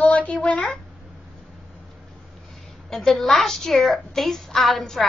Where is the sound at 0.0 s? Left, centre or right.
Left.